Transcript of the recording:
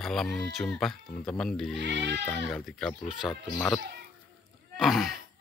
Salam jumpa teman-teman di tanggal 31 Maret.